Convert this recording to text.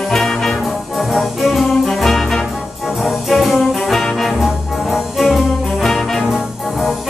(no speech)